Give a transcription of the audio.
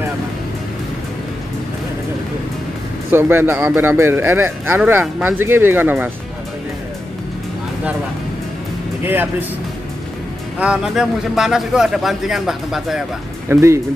Sampai tak mampir-mampir. Enek anu ra, mancingnya piye kono, Mas? Lancar, Pak. Ini habis nanti musim panas itu ada pancingan, Pak, tempat saya, Pak. Endi?